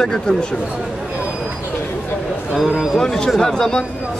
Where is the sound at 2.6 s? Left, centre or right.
Centre.